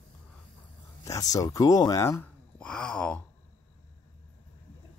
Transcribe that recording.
That's so cool, man. Wow.